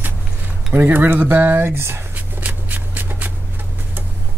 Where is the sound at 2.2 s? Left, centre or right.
Right.